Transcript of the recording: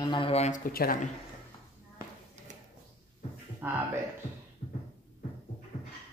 No me van a escuchar a mí. A ver.